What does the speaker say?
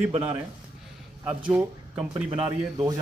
बना रहे हैं। अब जो कंपनी बना रही है 2000।